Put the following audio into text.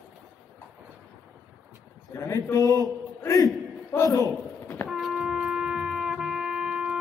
Schieramento, riposo!